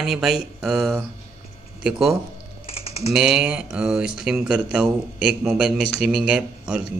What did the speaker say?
नहीं भाई, देखो मैं स्ट्रीम करता हूँ एक मोबाइल में स्ट्रीमिंग ऐप और।